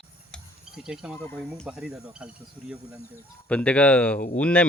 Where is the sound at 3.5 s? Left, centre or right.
Left.